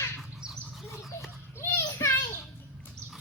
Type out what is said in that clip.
นี่ไง